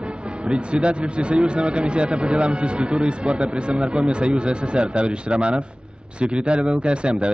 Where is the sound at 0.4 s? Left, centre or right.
Right.